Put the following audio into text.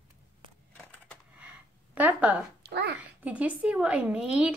Peppa, What? Did you see what I made?